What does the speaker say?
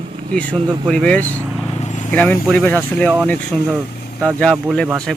কি সুন্দর পরিবেশ, গ্রামীণ পরিবেশ আসলে অনেক সুন্দর, তা যা বলে ভাষায়।